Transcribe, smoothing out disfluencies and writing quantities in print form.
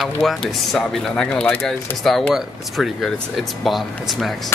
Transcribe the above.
Agua de sábila. Not gonna lie, guys, esta agua, it's pretty good. It's bomb. It's max.